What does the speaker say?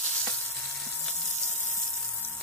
(no speech)